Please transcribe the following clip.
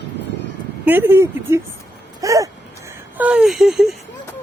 Nereye gidiyorsun? Ay.